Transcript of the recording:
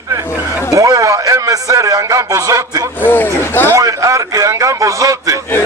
Uwe wa MSR ya ngambo zote, uwe ARC ya ngambo zote.